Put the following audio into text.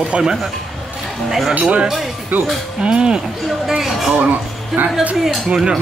ថយមែនលួយ លូ លូដែរ អូនោះ លើគ្នា ងុន។